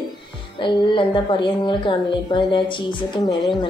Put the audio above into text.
നല്ല എന്താ പറയുക, നിങ്ങൾ കാണില്ലേ ഇപ്പോൾ അതിന്റെ ആ ചീസൊക്കെ മേലെ.